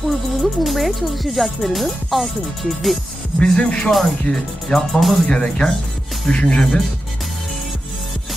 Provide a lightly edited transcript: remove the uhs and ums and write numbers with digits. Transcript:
Uygununu bulmaya çalışacaklarının altını çizdi. Bizim şu anki yapmamız gereken düşüncemiz.